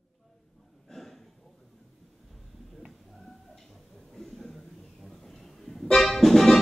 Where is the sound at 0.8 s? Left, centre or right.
Centre.